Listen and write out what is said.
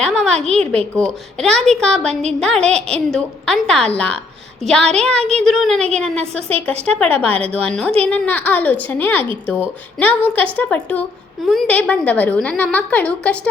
ಆರಾಮವಾಗಿ ಇರಬೇಕು. ರಾಧಿಕಾ ಬಂದಿದ್ದಾಳೆ ಎಂದು ಅಂತ ಅಲ್ಲ, ಯಾರೇ ಆಗಿದ್ರೂ ನನಗೆ ನನ್ನ ಸೊಸೆ ಕಷ್ಟಪಡಬಾರದು ಅನ್ನೋದೇ ನನ್ನ ಆಲೋಚನೆ ಆಗಿತ್ತು. ನಾವು ಕಷ್ಟಪಟ್ಟು ಮುಂದೆ ಬಂದವರು, ನನ್ನ ಮಕ್ಕಳು ಕಷ್ಟ.